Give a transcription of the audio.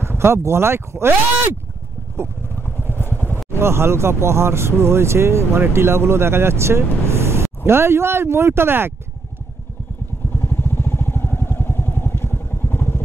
সব গলায় হালকা পাহাড় শুরু হয়েছে, মানে টিলাগুলো দেখা যাচ্ছে। এই ওই ময়ূরটা দেখ।